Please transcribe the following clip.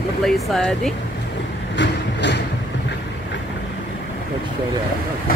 البليصه هادي. هاد الشارع.